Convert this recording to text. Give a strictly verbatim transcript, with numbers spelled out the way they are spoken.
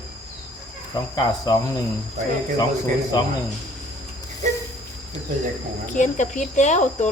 สองเก้าสองหนึ่งสองศูนย์สองหนึ่ง จะอยากหัว เขียนกับพิษแล้วตัว